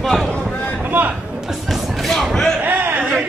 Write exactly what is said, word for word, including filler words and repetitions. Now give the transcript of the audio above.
Come on. Come on. Come on, Red. Yeah.